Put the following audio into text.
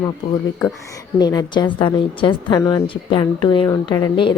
మా పూర్విక్ నేను అది చేస్తాను ఇది చేస్తాను అని చెప్పి అంటూనే ఉంటాడండి.